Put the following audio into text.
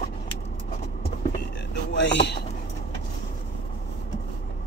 Get the way.